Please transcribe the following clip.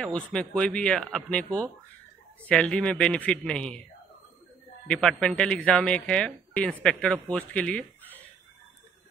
उसमें कोई भी अपने को सैलरी में बेनिफिट नहीं है। डिपार्टमेंटल एग्ज़ाम एक है inspector of post के लिए।